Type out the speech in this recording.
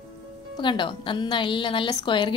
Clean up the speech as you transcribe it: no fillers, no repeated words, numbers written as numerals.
അപ്പോൾ കണ്ടോ, നന്നായി നല്ല സ്ക്വയർ.